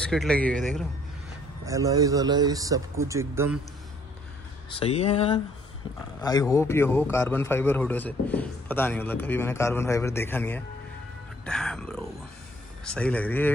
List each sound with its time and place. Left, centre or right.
0.0 s speech: centre
1.7 s speech: centre
4.7 s a man's voice: centre